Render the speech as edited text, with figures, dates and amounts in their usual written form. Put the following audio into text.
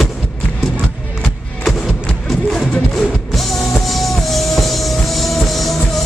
Repeat after me.